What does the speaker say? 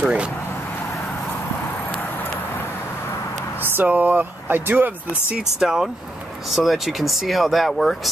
So I do have the seats down so that you can see how that works.